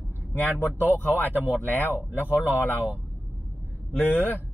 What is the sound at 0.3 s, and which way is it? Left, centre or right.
Speech, left.